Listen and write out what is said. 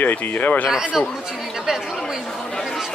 Eten hier, hè? Wij zijn nog vroeg. Ja, en dan moeten jullie naar bed, want dan moet je gewoon nog in de